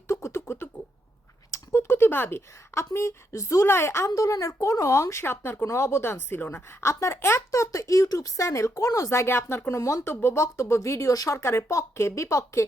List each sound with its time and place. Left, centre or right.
0.1 s a sound: left
1.5 s speech: left
4.1 s speech: left
5.2 s speech: left